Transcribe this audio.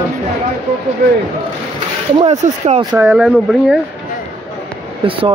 Como essas calças, ela é no brim, é? Pessoal,